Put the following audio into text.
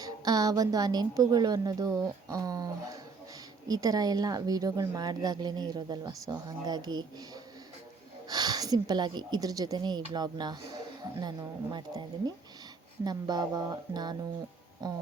ಒಂದು ಆ ನೆನಪುಗಳು ಅನ್ನೋದು ಈ ಥರ ಎಲ್ಲ ವೀಡಿಯೋಗಳು ಮಾಡಿದಾಗ್ಲೇ ಇರೋದಲ್ವ. ಸೊ ಹಾಗಾಗಿ ಸಿಂಪಲಾಗಿ ಇದ್ರ ಜೊತೆನೇ ಈ ವ್ಲಾಗ್ನ ನಾನು ಮಾಡ್ತಾಯಿದ್ದೀನಿ. ನಮ್ಮ ಭಾವ, ನಾನು.